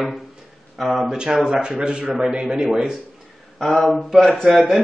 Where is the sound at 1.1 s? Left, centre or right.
Centre.